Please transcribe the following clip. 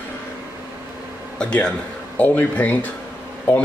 Again, all new paint, all